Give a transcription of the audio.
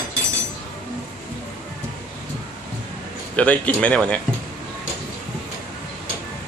จะได้กินไหมเนี่ยวันนี้